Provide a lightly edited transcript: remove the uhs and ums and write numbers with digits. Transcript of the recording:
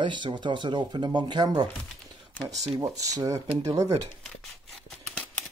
So I thought I'd open them on camera. Let's see what's been delivered.